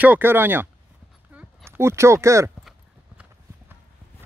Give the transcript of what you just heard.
Utolsó kör, anya! Utolsó kör!